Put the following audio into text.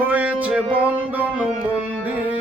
হয়েছে বন্ধন মন্দির।